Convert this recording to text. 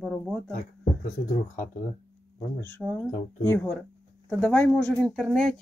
Робота. Так, просто в другу хату, да? Можна? Що? Там, ту. Ігор, та давай, може, в інтернеті.